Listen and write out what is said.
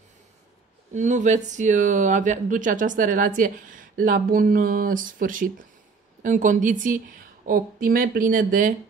Nu veți duce această relație la bun sfârșit, în condiții optime, pline de